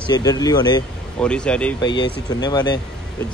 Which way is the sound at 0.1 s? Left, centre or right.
Centre.